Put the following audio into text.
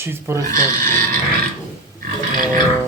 6 поросят.